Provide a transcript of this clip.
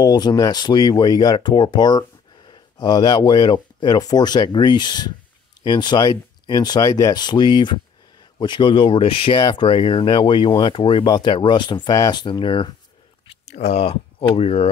Holes in that sleeve where you got it tore apart. That way it'll force that grease inside that sleeve, which goes over the shaft right here, and that way you won't have to worry about that rusting fast in there over your